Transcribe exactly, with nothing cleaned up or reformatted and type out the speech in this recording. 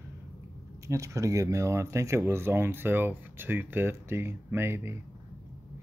It's a pretty good meal. I think it was on sale for two fifty maybe.